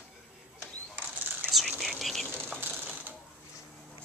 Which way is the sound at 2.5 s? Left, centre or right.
Right.